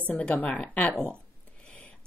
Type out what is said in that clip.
In the Gemara at all.